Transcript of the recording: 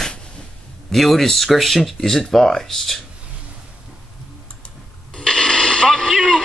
Viewer discretion is advised. Fuck you,